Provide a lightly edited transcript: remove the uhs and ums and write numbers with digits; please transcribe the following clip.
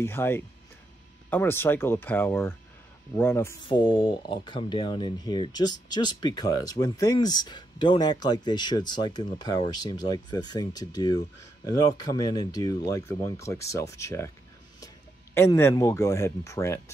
Height. I'm going to cycle the power, run a full. I'll come down in here just because when things don't act like they should, cycling the power seems like the thing to do. And then I'll come in and do like the one-click self-check. And then we'll go ahead and print.